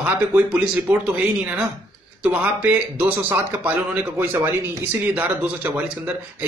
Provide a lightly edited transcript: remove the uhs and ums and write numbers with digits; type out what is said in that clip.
वहां पे कोई पुलिस रिपोर्ट तो है ही नहीं ना, तो वहां पे 207 का पालन होने का कोई सवाल ही नहीं। इसीलिए धारा 244 के अंदर।